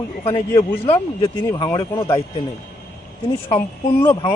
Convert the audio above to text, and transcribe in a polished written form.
ওখানে গিয়ে বুঝলাম যে তিনি ভাঙড়ে কোনো দায়িত্বে নেই, তিনি সম্পূর্ণ ভাঙড়।